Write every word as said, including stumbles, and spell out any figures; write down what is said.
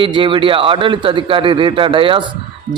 ಜೆವಿಡಿಯ ಆಡಳಿತಾಧಿಕಾರಿ ರೀಟಾ ಡಯಾಸ್.